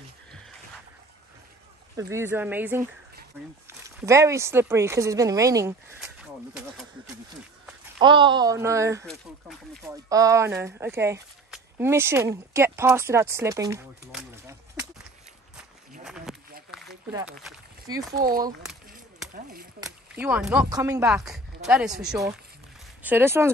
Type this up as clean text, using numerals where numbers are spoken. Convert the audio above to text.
The views are amazing. Very slippery because it's been raining. Oh, look at that, how slippery this is. Oh no. Careful, come from the side. Oh no. Okay. Mission, get past without slipping. Oh, it's long like that. Look at that. If you fall, you are not coming back. That is for sure. So this one's